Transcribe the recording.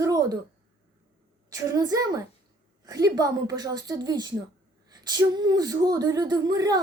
Роду. Чорноземи хлібами пишались одвічно. Чому згоду люди вмирали?